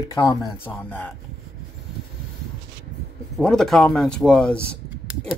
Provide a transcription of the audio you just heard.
Comments on that. One of the comments was,